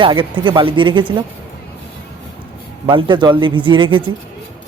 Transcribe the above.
আগের থেকে বালি দিয়ে রেখেছিলাম, বালিটা জল দিয়ে ভিজিয়ে রেখেছি।